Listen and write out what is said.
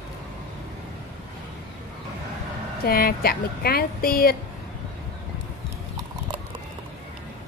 ចាចាក់មួយកែវទៀត។